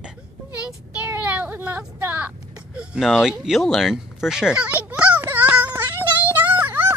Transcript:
I'm scared I will not stop. No, you'll learn for sure. Like,